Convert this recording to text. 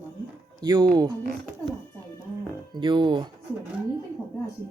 U อลิสก็ประหลาดใจมาก U ส่วนนี้เป็นของราชินี